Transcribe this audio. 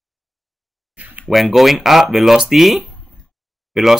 When going up, velocity